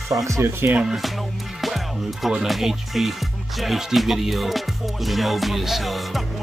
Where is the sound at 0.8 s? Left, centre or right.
Centre.